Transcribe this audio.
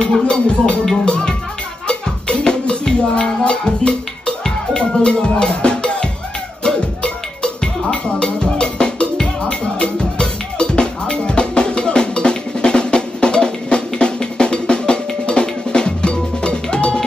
Obi ahu sɛ ɔbɔ drums a. Ɛna ebi si ya na Kofi, wo papa yi ya no aba. Hey! Ata ata ata ata ata ata. Hey!